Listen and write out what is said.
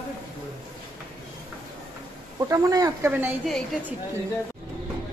ওটা মনে হয় আটকাবে না, এই যে এইটা ছিটকে।